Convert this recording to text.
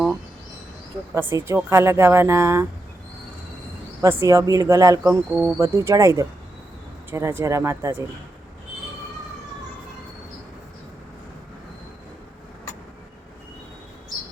પછી ચોખા લગાવવાના, પછી અબીલ ગલાલ કંકુ બધું ચડાવી દો જરા જરા માતાજીને.